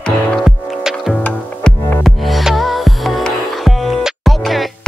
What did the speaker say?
Okay.